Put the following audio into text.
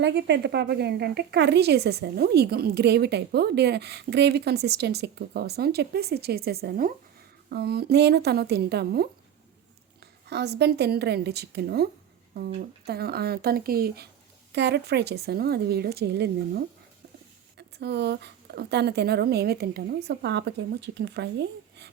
అలాగే పెద్ద పాపకి ఏంటంటే కర్రీ చేసేసాను. ఈ gravy type, gravy consistency ఎక్కువ కోసం చెప్పేసి చేసేసాను. నేను తను తింటాము. హస్బెండ్ తినరండి చికెను. తనకి క్యారెట్ ఫ్రై చేశాను, అది వీడియో చేయలేదు నేను. సో తను తినరు, మేమే తింటాను. So పాపకేమో chicken fry.